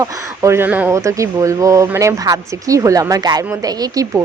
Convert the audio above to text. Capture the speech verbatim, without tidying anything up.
ওর জন্য ও তো কি বলবো, মানে ভাবছে কী হলো আমার গায়ের মধ্যে গিয়ে কী।